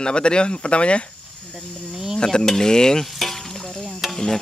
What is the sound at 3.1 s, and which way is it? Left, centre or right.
Music, centre.